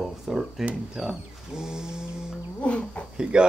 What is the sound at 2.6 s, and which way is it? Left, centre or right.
Speech, left.